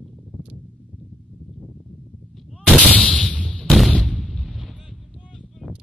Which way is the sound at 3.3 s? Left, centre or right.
Left.